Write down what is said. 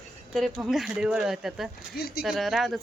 तरी पण गाडी वळवतात. तर राहू.